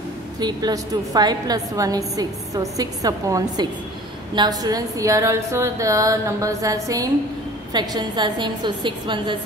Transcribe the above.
3 plus 2 5 plus 1 is 6. So 6 upon 6. Now students, here also the numbers are same, fractions are same. So 6 ones are.